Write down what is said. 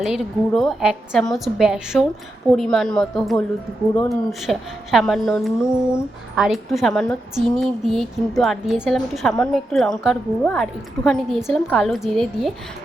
চালের গুঁড়ো, 1 চামচ বেসন, পরিমাণ মতো হলুদ গুঁড়ো, সামান্য নুন আর একটু সামান্য চিনি দিয়ে কিন্তু, আর দিয়েছিলাম একটু সামান্য একটু লঙ্কার গুঁড়ো, আর একটুখানি দিয়েছিলাম কালো জিরে দিয়ে।